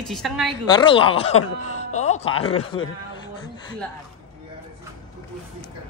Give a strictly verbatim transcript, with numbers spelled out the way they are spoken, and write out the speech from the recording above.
Siji setengah iku. Karo aku. Oh, karo. Ngawur gila.